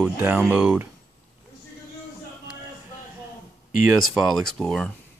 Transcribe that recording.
Download ES File Explorer.